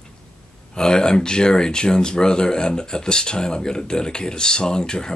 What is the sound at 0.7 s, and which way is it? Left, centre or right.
Speech, centre.